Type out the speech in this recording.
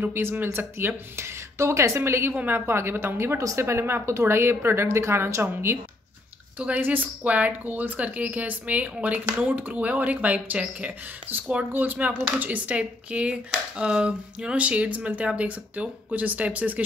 Rupees में मिल सकती है। तो वो कैसे मिलेगी वो मैं आपको आगे बताऊंगी, बट उससे पहले मैं आपको थोड़ा ये प्रोडक्ट दिखाना चाहूँगी। तो गाइज़ ये स्क्वाड गोल्स करके एक है इसमें, और एक नोट क्रू है और एक वाइब चेक है। तो स्क्वाड गोल्स में आपको कुछ इस टाइप के शेड्स मिलते हैं, आप देख सकते हो कुछ इस टाइप से इसके।